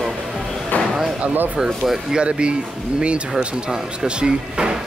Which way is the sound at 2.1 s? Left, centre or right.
Right.